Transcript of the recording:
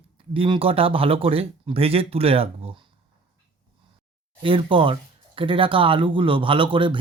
ডিম কটা ভালো করে ভেজে তুলে রাখবো। এরপর কেটে রাখা আলুগুলো ভালো করে।